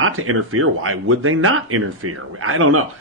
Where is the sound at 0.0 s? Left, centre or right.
Right.